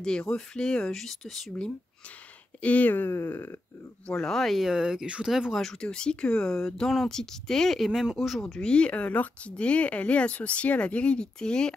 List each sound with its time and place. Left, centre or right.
0.0 s speech: centre
2.6 s speech: left
3.1 s speech: left
4.1 s speech: centre
4.7 s speech: centre
5.5 s speech: centre
5.8 s speech: centre
8.4 s speech: centre